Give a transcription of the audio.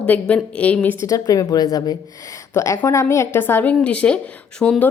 দেখবেন এই মিষ্টিটার প্রেমে পড়ে যাবে। তো এখন আমি একটা সার্ভিং ডিশে সুন্দর।